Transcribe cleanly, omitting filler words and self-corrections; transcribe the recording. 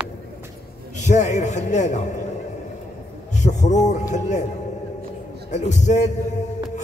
شاعر حلالة، شحرور حلالة، الأستاذ.